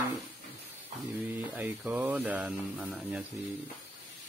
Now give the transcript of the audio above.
Bibi Aiko dan anaknya si.